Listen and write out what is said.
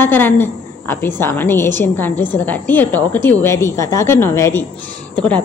කරන්න. අපි සාමාන්‍යයෙන් ඒෂියන් කන්ට්‍රීස් වල කට්ටිය ටෝකටිව් වැඩි, කතා කරනවා වැඩි. එතකොට.